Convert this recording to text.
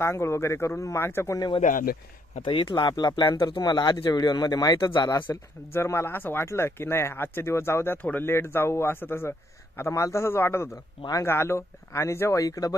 आंघोळ वगैरे करून मागच्या कुंडीमध्ये आलोय. आता इथला आपला प्लॅन तर तुम्हाला आधीच्या व्हिडिओमध्ये माहीतच झाला असेल. जर मला असं वाटलं की नाही आजचे दिवस जाऊ द्या, थोडं लेट जाऊ असं तसं, आता मला तसंच वाटत होतं. मागं आलो आणि जेव्हा इकडं.